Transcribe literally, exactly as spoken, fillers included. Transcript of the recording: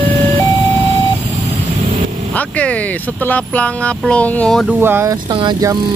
Oke, setelah planga plongo dua setengah jam.